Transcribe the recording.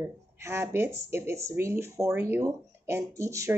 Habits if it's really for you and teach your